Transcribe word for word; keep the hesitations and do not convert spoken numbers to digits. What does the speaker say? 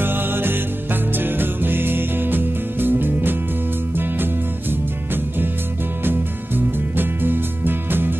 Brought it back to me.